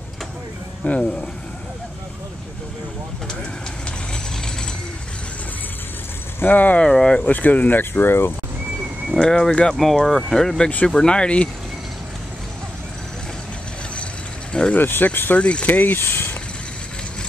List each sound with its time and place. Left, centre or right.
0.8 s speech: left
6.4 s speech: left
6.8 s speech: centre
7.2 s speech: left
9.2 s speech: centre
9.8 s speech: centre; by 11.4 s left
14.5 s speech: left
14.8 s speech: left
15.3 s speech: left